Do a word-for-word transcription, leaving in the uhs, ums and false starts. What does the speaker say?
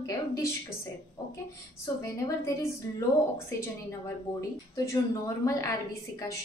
Disc shape, okay? So whenever there is low oxygen in our body, तो जो normal R B C का।